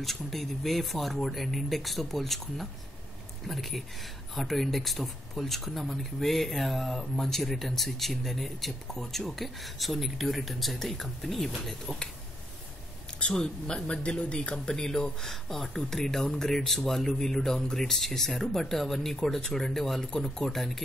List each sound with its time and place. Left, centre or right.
0.0 s speech: centre
13.2 s speech: centre